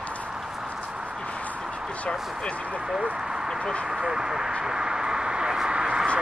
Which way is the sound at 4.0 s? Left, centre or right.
Centre.